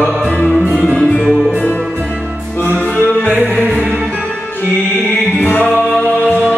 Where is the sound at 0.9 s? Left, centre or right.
Centre.